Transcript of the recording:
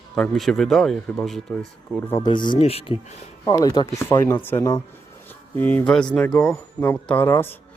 Tak mi się wydaje, chyba że to jest kurwa bez zniżki. Ale i tak jest fajna cena. I wezmę go na taras.